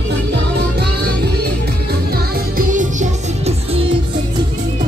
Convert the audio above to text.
Маленькие часики смеются.